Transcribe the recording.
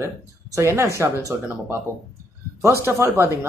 So என்ன விஷயம் அப்படின்னு சொல்லிட்டு நம்ம பார்ப்போம். First of all பார்த்தீங்கன்னா,